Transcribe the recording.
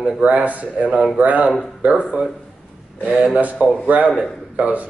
The grass and on ground barefoot, and that's called grounding because